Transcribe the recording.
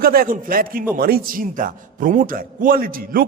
কলকাতা এখন ফ্ল্যাট কিনবো মানেই চিন্তা, প্রমোটার, কোয়ালিটি, লোক।